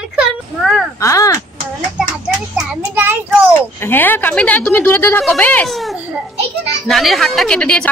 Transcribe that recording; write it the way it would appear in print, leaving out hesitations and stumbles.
হ্যাঁ কামি দেয়, তুমি দূরে দূরে থাকো। বেশ, নানির হাতটা কেটে দিয়েছে।